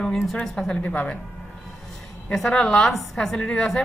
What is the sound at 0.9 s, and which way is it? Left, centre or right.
Speech, left.